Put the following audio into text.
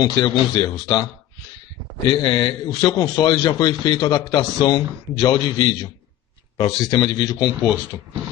Encontrei alguns erros, tá? O seu console já foi feito a adaptação de áudio e vídeo para o sistema de vídeo composto.